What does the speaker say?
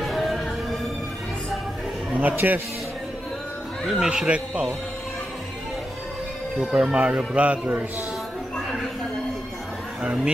Mga chess. Uy, may Shrek pa oh. Super Mario Brothers. Army.